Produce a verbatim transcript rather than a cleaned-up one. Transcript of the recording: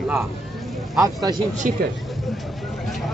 لا، هفت tagine chicken.